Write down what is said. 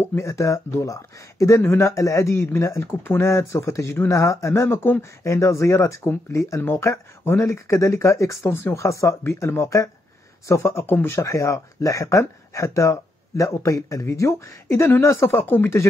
200 دولار. إذا هنا العديد من الكوبونات سوف تجدونها أمامكم عند زيارتكم للموقع، وهنالك كذلك extension خاصة بالموقع سوف أقوم بشرحها لاحقا حتى لا أطيل الفيديو. إذا هنا سوف أقوم بتجربة.